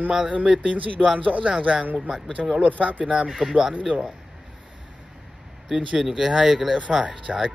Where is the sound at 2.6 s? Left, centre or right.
Right.